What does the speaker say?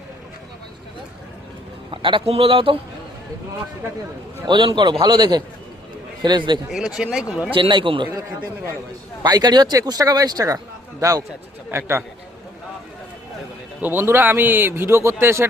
একটা কুমড়ো দাও তো, ওজন করো ভালো দেখে, ফ্রেশ দেখে। এগুলো চেন্নাই কুমড়ো না? চেন্নাই কুমড়ো। এগুলো খেতে আমি ভালোবাসি। পাইকারি হচ্ছে 21 টাকা 22 টাকা। দাও একটা। তো বন্ধুরা, আমি ভিডিও করতে এসে।